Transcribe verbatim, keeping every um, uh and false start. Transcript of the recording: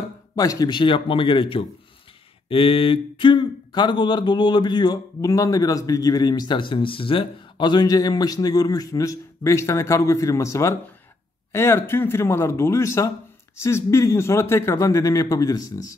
Başka bir şey yapmama gerek yok. E, tüm kargolar dolu olabiliyor. Bundan da biraz bilgi vereyim isterseniz size. Az önce en başında görmüştünüz. beş tane kargo firması var. Eğer tüm firmalar doluysa siz bir gün sonra tekrardan deneme yapabilirsiniz.